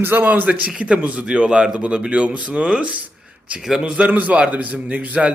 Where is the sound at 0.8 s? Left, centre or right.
Right.